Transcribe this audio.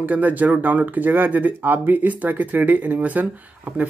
के अंदर जरूर डाउनलोड कीजिएगा यदि आप भी इस तरह के 3D animation अपने।